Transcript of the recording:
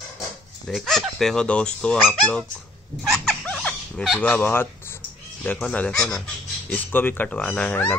देख सकते हो दोस्तों आप लोग, मिठुआ बहुत, देखो ना देखो ना, इसको भी कटवाना है।